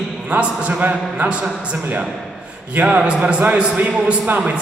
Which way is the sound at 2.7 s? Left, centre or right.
Right.